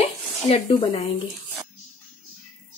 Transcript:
लड्डू बनाएंगे।